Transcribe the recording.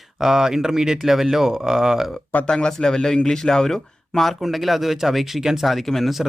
Intermediate ലെവലിലോ 10-ാം class ലെവലിലോ ഇംഗ്ലീഷിൽ ആ ഒരു മാർക്ക് ഉണ്ടെങ്കിൽ അത് വെച്ച് അപേക്ഷിക്കാൻ സാധിക്കുമെന്ന്.